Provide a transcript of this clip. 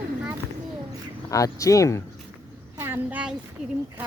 Achim. ঠান্ডা ice cream.